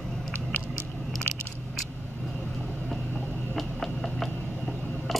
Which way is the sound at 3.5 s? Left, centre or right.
Centre.